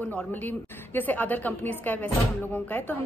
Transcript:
Normally जैसे other companies का है वैसा हम लोगों का है। तो हम।